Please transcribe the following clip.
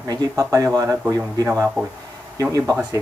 Medyo ipapaliwanag ko yung ginawa ko eh. Yung iba kasi.